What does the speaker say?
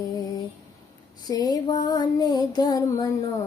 સેવાને ધર્મનો.